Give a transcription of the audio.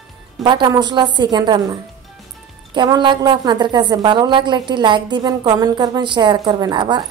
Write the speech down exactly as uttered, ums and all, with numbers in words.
বাটা মশলা chicken রান্না। কেমন লাগলো আপনাদের কাছে? ভালো লাগলে একটি লাইক দিবেন, কমেন্ট করবেন, শেয়ার করবেন। আবার।